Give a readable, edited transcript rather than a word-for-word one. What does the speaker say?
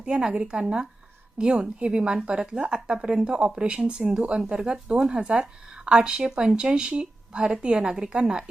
नागरिकांना घेऊन हे विमान परतलं. आतापर्यंत ऑपरेशन सिंधू अंतर्गत 2885 भारतीय नागरिकांना.